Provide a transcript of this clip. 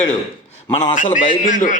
మనం అసలు బైబిల్.